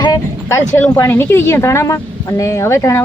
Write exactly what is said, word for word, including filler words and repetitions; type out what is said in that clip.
કાલ છેલ્લું પાણી નીકળી ગયું ધાણામાં અને હવે ધાણા.